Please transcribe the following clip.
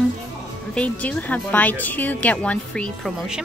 They do have buy two, get one free promotion.